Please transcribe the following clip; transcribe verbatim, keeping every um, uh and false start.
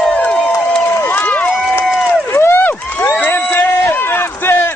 Vincent! Vincent!